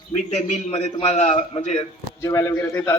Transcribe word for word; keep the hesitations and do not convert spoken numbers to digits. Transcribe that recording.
Mid day मीलमध्ये तुम्हाला म्हणजे जेवायला वगैरे देतात.